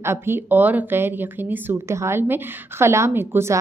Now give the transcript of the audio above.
अभी और गैर यकीनी सूरत हाल में खला में गुजार।